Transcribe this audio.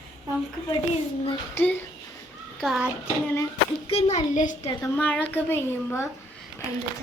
നമുക്കിവിടെ ഇരുന്നിട്ട് കാറ്റിങ്ങനെ എനിക്ക് നല്ല ഇഷ്ടമാണ്. മഴ ഒക്കെ പെയ്യുമ്പോൾ എന്താ.